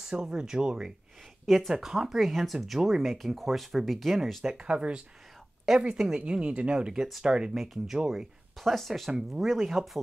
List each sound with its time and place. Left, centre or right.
0.0 s speech: centre
1.4 s speech: centre
4.6 s speech: centre
6.9 s speech: centre
7.2 s speech: centre
7.5 s speech: centre
8.5 s speech: centre